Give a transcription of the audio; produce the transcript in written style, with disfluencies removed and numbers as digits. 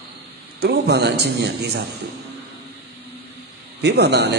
သူတို့ဘာသာအချင်းချင်းလေးစားတယ်သူဘေးဘာသာလည်း။